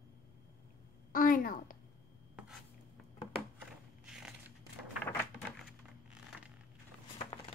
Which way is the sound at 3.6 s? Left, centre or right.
Centre.